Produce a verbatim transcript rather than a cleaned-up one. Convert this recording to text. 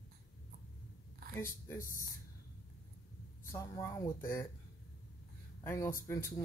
It's, it's something wrong with that. I ain't gonna spend too much.